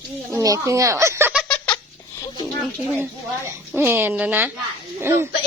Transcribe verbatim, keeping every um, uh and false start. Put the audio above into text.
แม่คือเงา แม่นแล้วนะ ลง